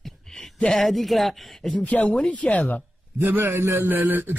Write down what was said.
تا هذيك راه مشى هو اللي شافها. دابا لا لا لا.